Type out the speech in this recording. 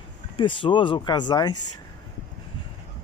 Pessoas ou casais.